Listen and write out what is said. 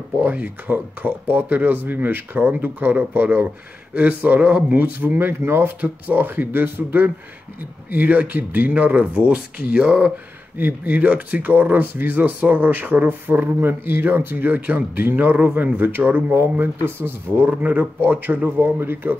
Պահի պատերազմի մեջ քանդ ու քարափարա, էս արա մուծվում ենք նավթը ծախի դես ու դեն, Իրաքի դինարը ոսկի ա, իրաքցիք առանց վիզա սաղ աշխարհով ֆռում են, իրանց իրաքյան դինարով են վճարում ամեն տես սենց ոռները պաչելով ամերիկացի։